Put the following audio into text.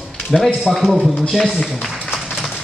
Давайте похлопаем участникам.